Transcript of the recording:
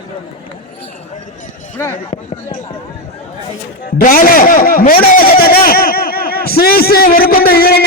డ్రాలో మూడవ జతగా శ్రీ శ్రీ ఉరుకుందు.